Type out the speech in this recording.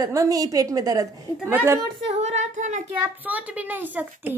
Mummy पेट में दर्द, मतलब इतना जोर से हो रहा था ना कि आप सोच भी नहीं सकती।